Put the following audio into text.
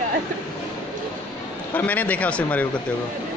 पर मैंने देखा उसे मरे हुए कुत्ते को।